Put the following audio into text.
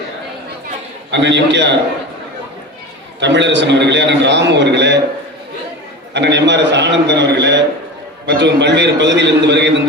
அண்ணன் MKR Tamilarasan அவர்களே, அண்ணன் ராமு அவர்களே, அண்ணன் MRS Anandan அவர்களே, மற்றும் பல்வேறு பகுதியிலிருந்து வருகை தந்து.